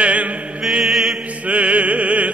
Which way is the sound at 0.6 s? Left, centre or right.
Centre.